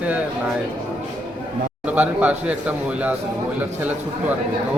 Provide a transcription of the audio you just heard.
নাই। বাড়ির পাশে একটা মহিলা আছে, মহিলার ছেলে ছোট্ট আর কি। তো।